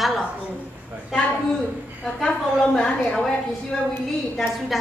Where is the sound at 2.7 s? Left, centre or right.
Centre.